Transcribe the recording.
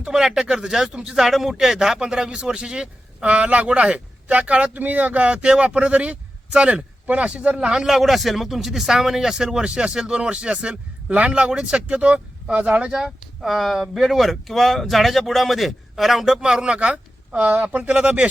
तुम्हाला अटॅक करतं. ज्यावेळेस तुमची झाडं मोठी आहे, 10, 15, 20 वर्षाची लागवड आहे, त्या काळात तुम्ही ते वापरलं तरी चालेल. पण अशी जर लहान लागवड असेल, मग तुमची ती 6 महिन्याची असेल, वर्षी असेल, 2 वर्षाची असेल, लहान लागवडीत शक्यतो झाडाच्या बेडवर किंवा झाडाच्या बुडामध्ये राऊंडअप मारू नका. आपण त्याला आता.